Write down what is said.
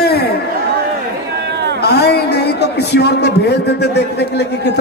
आए नहीं तो किसी और को भेज देते देखने के लिए कि कितना।